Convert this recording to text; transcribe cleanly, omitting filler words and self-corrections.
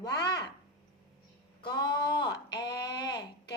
ว่า กอแอแก